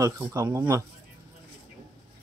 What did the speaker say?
0040.